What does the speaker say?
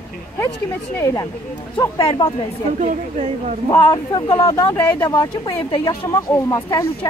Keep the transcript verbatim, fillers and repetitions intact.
Heç kim heç nə eləmir. Çox bərbad vəziyyətdir. Fövqəladə rəyi var mı? Var, fövqəladən rəyi də var ki, bu evdə yaşamaq olmaz, təhlükəlidir.